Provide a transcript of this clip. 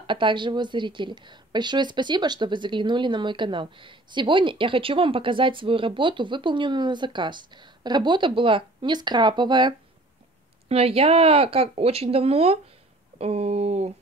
А также его зрители. Большое спасибо, что вы заглянули на мой канал. Сегодня я хочу вам показать свою работу, выполненную на заказ. Работа была не скраповая. Я как очень давно,